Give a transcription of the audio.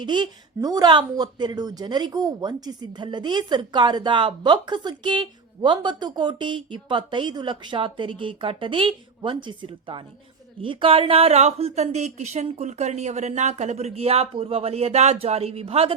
ನೀಡಿ 132 ಜನರಿಗೂ ವಂಚಿಸಿದ್ದಲ್ಲದೆ ಸರ್ಕಾರದ ಬೊಕ್ಕಸಕ್ಕೆ 9 ಕೋಟಿ 25 ಲಕ್ಷ ತೆರಿಗೆ ಕಟ್ಟದೆ ವಂಚಿಸಿರುತ್ತಾನೆ. ಈ ಕಾರಣ ರಾಹುಲ್ ತಂದೆ ಕಿಶನ್ ಕುಲಕರ್ಣಿಯವರನ್ನ ಕಲಬುರಗಿಯ ಪೂರ್ವ ವಲಯದ ಜಾರಿ ವಿಭಾಗದ.